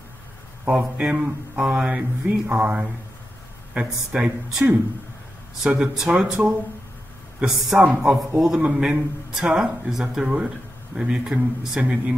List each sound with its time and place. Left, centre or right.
0.7 s a man's voice: centre